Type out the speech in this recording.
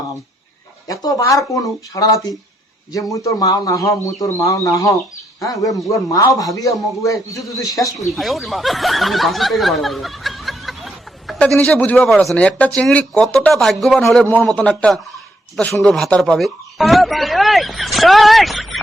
এতবার কনু সারা রাতি যে মুই তোর মাও না হ, মুই তোর মাও না হ। হ্যাঁ, উয়ার মাও ভাবিয়া মোক উয়ে চুষে চুষে শেষ করি দিছে। এখন মুই বাঁচি থেকে ভালো লাগে। একটা জিনিসে বুঝবা পারছে না, একটা চিংড়ি কতটা ভাগ্যবান হলে মোর মতন একটা এত সুন্দর ভাতার পাবে।